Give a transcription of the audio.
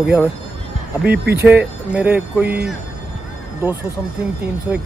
हो गया है। अभी पीछे मेरे कोई 200 समथिंग 300।